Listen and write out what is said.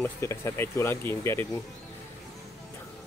Mesti reset ECU lagi, biarin.